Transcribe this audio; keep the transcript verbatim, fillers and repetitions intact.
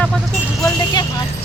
আপাতত গুগল দেখে হাঁটছি।